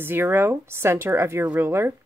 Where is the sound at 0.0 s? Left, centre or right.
Right.